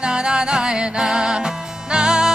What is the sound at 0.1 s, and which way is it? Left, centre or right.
Music, centre.